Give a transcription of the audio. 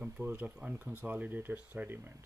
Composed of unconsolidated sediments.